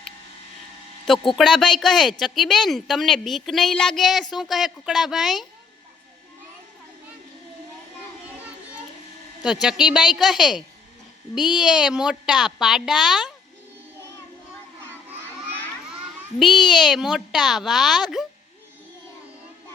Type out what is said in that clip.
તો કુકડાભાઈ કહે, ચકીબેન, તમને બીક નહીં લાગે? શું કહે કુકડાભાઈ? તો ચકીબાઈ કહે, બીએ મોટા પાડા, બીએ મોટા વાઘ.